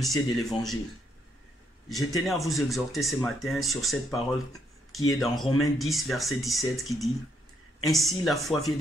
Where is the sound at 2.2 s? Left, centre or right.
Centre.